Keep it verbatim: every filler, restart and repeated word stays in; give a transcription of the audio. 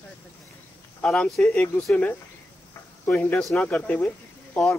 आराम से एक दूसरे में कोई हिंड्रेंस ना करते हुए और।